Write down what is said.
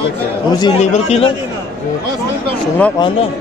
151 kilo. Shundoq qanday?